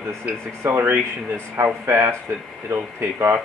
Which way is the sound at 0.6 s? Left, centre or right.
Right.